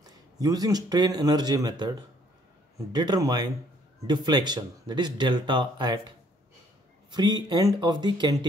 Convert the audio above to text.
Using strain energy method, determine deflection, that is delta, at free end of the cantilever.